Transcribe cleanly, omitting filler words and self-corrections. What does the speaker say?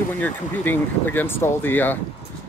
When you're competing against all the